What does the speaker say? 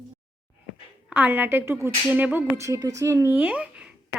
আলনাটা একটু গুছিয়ে নেব, গুছিয়ে টুছিয়ে নিয়ে।